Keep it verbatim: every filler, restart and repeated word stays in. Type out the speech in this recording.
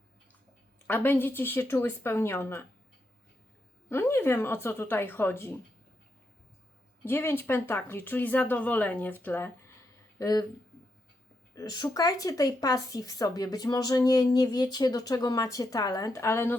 A będziecie się czuły spełnione. No nie wiem, o co tutaj chodzi. Dziewięć pentakli, czyli zadowolenie w tle. Szukajcie tej pasji w sobie. Być może nie, nie wiecie, do czego macie talent, ale no.